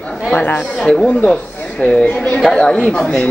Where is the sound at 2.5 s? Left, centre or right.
Centre.